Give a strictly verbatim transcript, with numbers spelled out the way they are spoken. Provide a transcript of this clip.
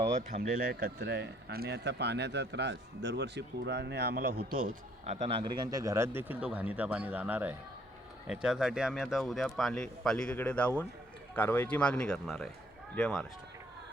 गावात थांबलेला आहे, कचरा आहे आणि आता पाण्याचा त्रास दरवर्षी पुराने आम्हाला होतोच. आता नागरिकांच्या घरात देखील तो घाणीचा पाणी जाणार आहे. याच्यासाठी आम्ही आता उद्या पाली पालिकेकडे जाऊन कारवाईची मागणी करणार आहे. जय महाराष्ट्र.